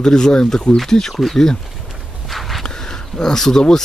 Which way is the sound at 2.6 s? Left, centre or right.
Centre.